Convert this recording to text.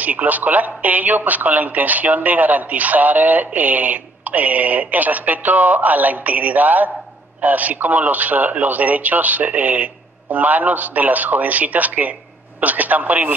Ciclo escolar. Ello pues con la intención de garantizar el respeto a la integridad, así como los derechos humanos de las jovencitas que están por iniciar.